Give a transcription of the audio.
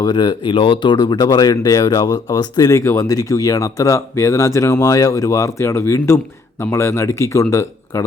അവർ ഈ ലോകത്തോട് വിട പറയേണ്ട ഒരു അവസ്ഥയിലേക്ക് വന്നിരിക്കുകയാണ്. അത്ര വേദനാജനകമായ ഒരു വാർത്തയാണ് വീണ്ടും നമ്മളെ നടുക്കിക്കൊണ്ട്.